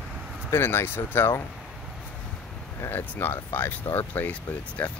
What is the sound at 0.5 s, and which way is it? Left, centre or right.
Speech, left.